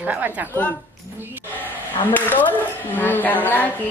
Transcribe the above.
Bakwan jagung. Ambil tul, makan lagi.